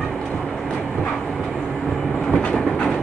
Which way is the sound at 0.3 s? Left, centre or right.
Centre.